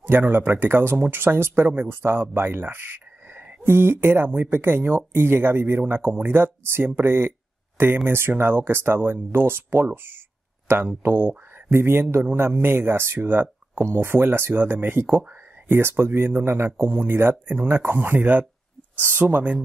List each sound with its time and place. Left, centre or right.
0.0 s speech: right
11.0 s speech: right